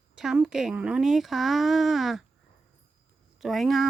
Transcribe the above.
ช้ำเก่งเนาะนี่ค่ะ สวยงาม